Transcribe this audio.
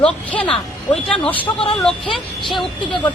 লক্ষ্যে না, ওইটা নষ্ট করার লক্ষ্যে সে উক্তি।